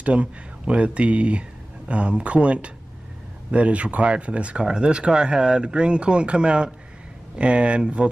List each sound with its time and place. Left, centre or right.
0.0 s speech: right